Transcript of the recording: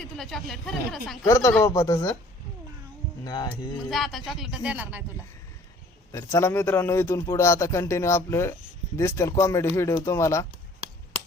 तुला चॉकलेट खरं खरं सांग. करतो का बाप्पा तसं? नाही. मग जा आता, चॉकलेट देणार नाही तुला. तर चला मित्रांनो, इथून पुढे आता कंटिन्यू आपलं दिसतील कॉमेडी व्हिडिओ तुम्हाला.